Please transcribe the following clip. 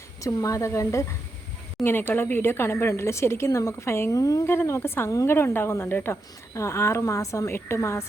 ചുമ്മാതെ കണ്ട് ഇങ്ങനെയൊക്കെയുള്ള വീഡിയോ കാണുമ്പോഴുണ്ടല്ലോ ശരിക്കും നമുക്ക് ഭയങ്കര സങ്കടം ഉണ്ടാകുന്നുണ്ട് കേട്ടോ. 6 മാസം 8 മാസം.